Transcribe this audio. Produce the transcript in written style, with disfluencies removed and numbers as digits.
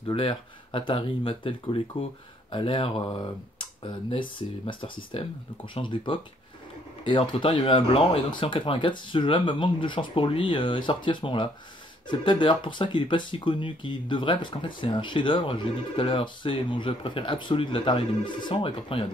De l'ère Atari, Mattel, Coleco à l'ère NES et Master System, donc on change d'époque. Et entre-temps, il y a eu un blanc, et donc c'est en 84, ce jeu-là, manque de chance pour lui, est sorti à ce moment-là. C'est peut-être d'ailleurs pour ça qu'il n'est pas si connu qu'il devrait, parce qu'en fait c'est un chef-d'œuvre. Je l'ai dit tout à l'heure, c'est mon jeu préféré absolu de l'Atari 2600, et pourtant il y a